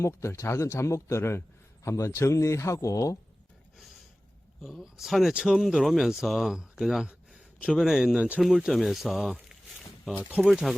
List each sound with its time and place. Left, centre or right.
0.0 s a man's voice: left
4.6 s speech: centre
8.7 s a sound: centre
10.2 s speech: right
10.5 s speech: centre